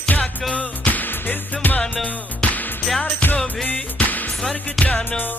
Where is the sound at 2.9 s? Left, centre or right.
Left.